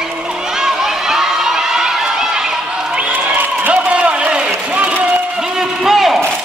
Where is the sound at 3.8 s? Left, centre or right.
Right.